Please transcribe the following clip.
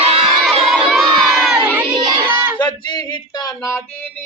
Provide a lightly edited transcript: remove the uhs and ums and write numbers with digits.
ಸಜ್ಜಿ ಹಿಟ್ಟ ನಾದೀನಿ.